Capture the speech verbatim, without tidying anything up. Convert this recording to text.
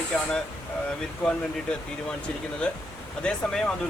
ാണ് വിൽക്കുവാൻ വേണ്ടിയിട്ട് തീരുമാനിച്ചിരിക്കുന്നത്. അതേസമയം അത്.